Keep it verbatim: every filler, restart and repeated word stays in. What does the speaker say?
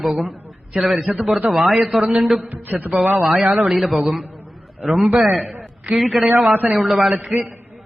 போகும். சில பேர் செத்து போறத வாயை திறந்துண்டு செத்து போவா, வாயால வெளியில போகும். ரொம்ப கீழ்கடையா வாசனை உள்ளவாளுக்கு.